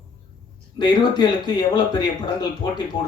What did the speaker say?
இந்த 27க்கு எவ்வளோ பெரிய படங்கள் போட்டி போடு.